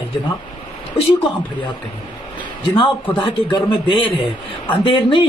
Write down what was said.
जनाब, उसी को हम फरियाद करेंगे। जनाब, खुदा के घर में देर है, अंधेर नहीं।